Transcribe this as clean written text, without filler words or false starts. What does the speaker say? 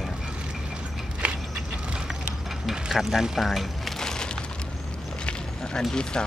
ขัดด้านปลาย อันที่